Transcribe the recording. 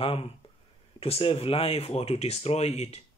Harm, to save life or to destroy it.